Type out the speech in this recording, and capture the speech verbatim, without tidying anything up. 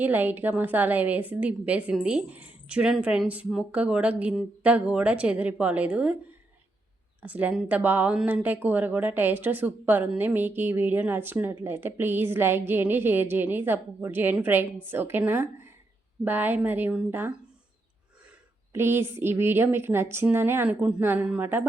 లైట్గా మసాలా వేసి దింపేసింది. చూడండి ఫ్రెండ్స్, ముక్క కూడా గింత కూడా చెదిరిపోలేదు. అసలు ఎంత బాగుందంటే కూర కూడా టేస్ట్ సూపర్ ఉంది. మీకు ఈ వీడియో నచ్చినట్లయితే ప్లీజ్ లైక్ చేయండి, షేర్ చేయండి, సపోర్ట్ చేయండి ఫ్రెండ్స్. ఓకేనా? బాయ్ మరి, ఉంటా. ప్లీజ్ ఈ వీడియో మీకు నచ్చిందనే అనుకుంటున్నాను అనమాట.